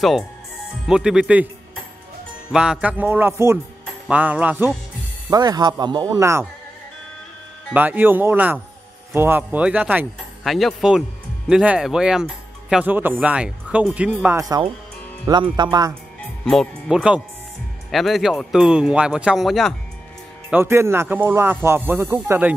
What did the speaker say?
Sổ Multibility và các mẫu loa full và loa sub. Bác ấy hợp ở mẫu nào và yêu mẫu nào phù hợp với giá thành, hãy nhấc phone liên hệ với em theo số tổng đài 0936 583 140. Em giới thiệu từ ngoài vào trong đó nhá. Đầu tiên là các mẫu loa phù hợp với phân khúc gia đình.